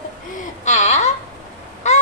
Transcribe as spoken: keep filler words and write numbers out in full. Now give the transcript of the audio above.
आ।